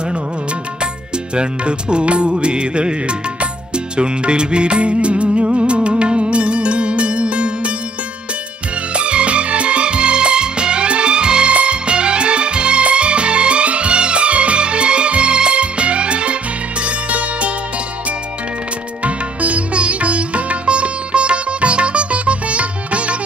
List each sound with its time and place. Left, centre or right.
1.3 s music: right
8.9 s music: right
19.0 s sitar: right